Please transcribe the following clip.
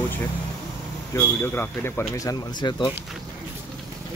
છે. જો વિડીયોગ્રાફીની પરમિશન મળશે તો.